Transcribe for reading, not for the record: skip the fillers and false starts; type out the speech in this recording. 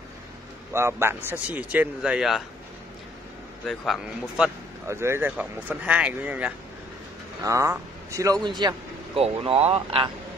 Và bản sexy trên dày khoảng 1 phân, ở dưới dày khoảng 1 phân 2 quý anh em nhá. Đó, xin lỗi quý anh chị em, cổ nó.